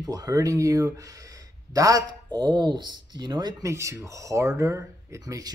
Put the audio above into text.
Hurting you, that all, it makes you harder, it makes you